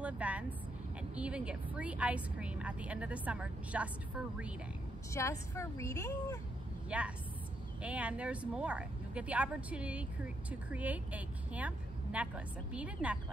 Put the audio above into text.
Events and even get free ice cream at the end of the summer just for reading. Just for reading? Yes. And there's more. You'll get the opportunity to create a camp necklace, a beaded necklace.